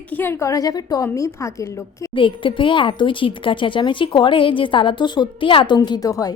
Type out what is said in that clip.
কি আর করা যাবে, টমি ফাঁকের লোককে দেখতে পেয়ে এতই চিৎকার চেঁচামেচি করে যে তারা তো সত্যিই আতঙ্কিত হয়।